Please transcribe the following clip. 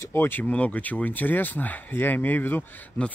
Очень много чего интересного. Я имею в виду.